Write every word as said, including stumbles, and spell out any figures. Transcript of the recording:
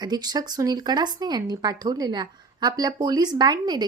अधीक्षक सुनील कडासने यांनी पाठवलेल्या आपल्या पोलीस बँडने.